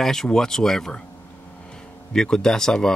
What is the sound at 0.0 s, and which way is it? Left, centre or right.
Speech, centre.